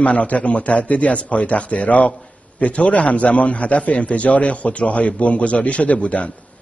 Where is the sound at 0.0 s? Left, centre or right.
Left.